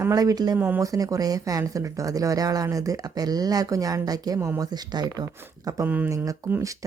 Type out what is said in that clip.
നമ്മളെ വീട്ടിൽ മോമോസിന് കുറേ ഫാൻസ് ഉണ്ട് കേട്ടോ. അതിലൊരാളാണിത്. അപ്പോൾ എല്ലാവർക്കും ഞാൻ ഉണ്ടാക്കിയ മോമോസ് ഇഷ്ടമായിട്ടോ. അപ്പം നിങ്ങൾക്കും.